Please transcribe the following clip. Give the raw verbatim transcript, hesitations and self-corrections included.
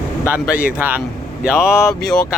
ดันไปอีกทาง เดี๋ยวมีโอกาส